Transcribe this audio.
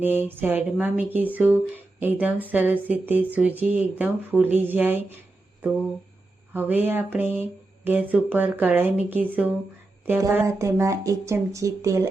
સાઈડમાં મૂકીશું. એકદમ સરસ રીતે સૂજી એકદમ ફૂલી જાય. તો હવે આપણે ગેસ ઉપર કઢાઈ મૂકીશું. ત્યારબાદ તેમાં 1 ચમચી તેલ.